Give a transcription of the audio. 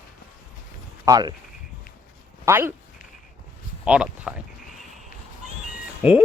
알. 알? 알았다. 오?